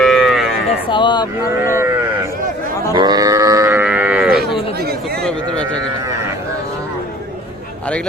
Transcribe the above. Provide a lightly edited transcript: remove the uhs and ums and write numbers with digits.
এটা চাওয়া আপনার হলো 18 হলে দিবে। 17-র ভিতরে বেচা কিনা। আর এগুলো?